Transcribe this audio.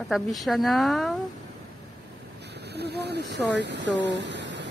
Katabi siya ng, ano bang resort to?